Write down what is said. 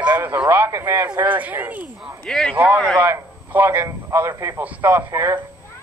That is a Rocketman parachute. As long as I'm plugging other people's stuff here.